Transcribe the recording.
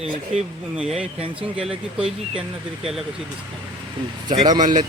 ती हे फेन्सिंग केल्या ती पयली केन्ना तरी केल्या कशी दिसता. झाडां मारल्या.